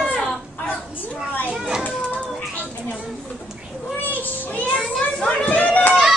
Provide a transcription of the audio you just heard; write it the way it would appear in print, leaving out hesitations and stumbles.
We have 1 more minute.